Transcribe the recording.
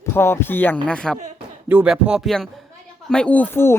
พอเพียงนะครับ อยู่แบบพอเพียง ไม่อู้ฟู่